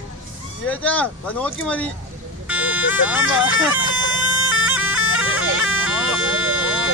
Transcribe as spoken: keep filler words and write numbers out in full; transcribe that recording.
നോക്കി മതി.